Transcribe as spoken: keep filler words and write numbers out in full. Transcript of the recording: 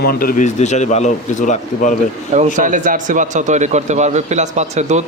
মান্টের বীজ দিয়ে সারি ভালো কিছু রাখতে পারবে। এবং চাইলে জার্সি বাচ্চা তৈরি করতে পারবে, প্লাস পাচ্ছে দুধ।